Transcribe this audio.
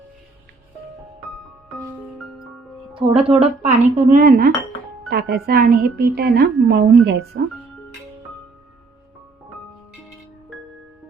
थोडं थोडं पाणी करून आहे ना टाकायचं आणि हे पीठ आहे ना मळून घ्यायचं.